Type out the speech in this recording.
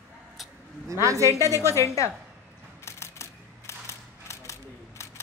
Ma'am centre देखो, centre.